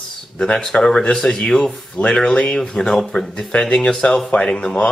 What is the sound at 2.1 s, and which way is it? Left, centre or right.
Speech, left.